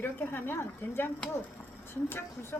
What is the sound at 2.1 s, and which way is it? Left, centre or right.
Speech, left.